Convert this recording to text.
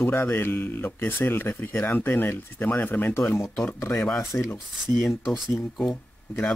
De lo que es el refrigerante en el sistema de enfriamiento del motor rebase los 105 grados.